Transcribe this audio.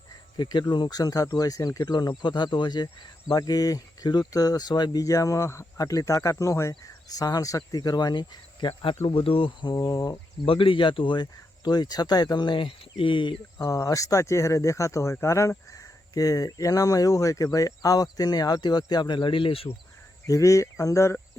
કે કેટલું નુકસાન થતું હોય છે અને કેટલો નફો થતો હોય છે. બાકી ખેડૂત સિવાય બીજામાં આટલી તાકાત ન હોય સહન શક્તિ કરવાની કે આટલું બધું બગડી જતું હોય તોય છતાંય તમને એ હસતા ચહેરે દેખાતો હોય, કારણ કે એનામાં એવું હોય કે ભાઈ, આ વખતે નહીં, આવતી વખતે આપણે લડી લઈશું એવી અંદર.